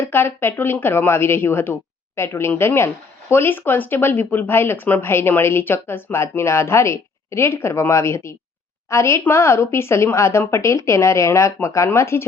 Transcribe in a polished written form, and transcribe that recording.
અસરકારક પેટ્રોલિંગ કરવામાં આવી રહ્યું હતું. પેટ્રોલિંગ દરમિયાન પોલીસ કોન્સ્ટેબલ વિપુલભાઈ લક્ષ્મણભાઈને મળેલી ચોક્કસ બાતમીના આધારે રેડ કરવામાં આવી હતી. આ રેડમાં આરોપી સલીમ આદમ પટેલ તેના રહેણાંક મકાનમાંથી.